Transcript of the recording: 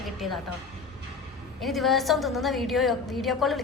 കിട്ടിയതാട്ടോ. ഇനി ദിവസവും തിന്നുന്ന വീഡിയോ കോൾ.